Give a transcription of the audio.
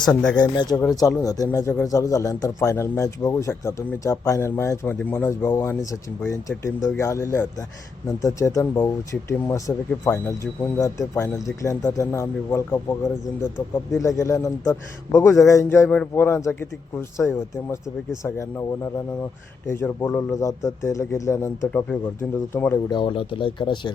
संध्याकाळी मॅच वगैरे चालू जाते. मॅच वगैरे चालू झाल्यानंतर फायनल मॅच बघू शकता तुम्ही. त्या फायनल मॅचमध्ये मनोज भाऊ आणि सचिन भाऊ यांच्या टीम दोघे आलेल्या होत्या. नंतर चेतन भाऊची टीम मस्तपैकी फायनल जिंकून जाते. फायनल जिंकल्यानंतर त्यांना आम्ही वर्ल्ड कप वगैरे देऊन देतो. कप दिल्या गेल्यानंतर बघू सगळ्या एन्जॉयमेंट पोरांचा किती खुशही होते. मस्तपैकी सगळ्यांना ओनरांना स्टेजवर बोलवलं जातं. त्याला गेल्यानंतर ट्रॉफी वगैरे देऊन देतो. तुम्हाला व्हिडिओ आवडला तर लाईक करा, शेअर.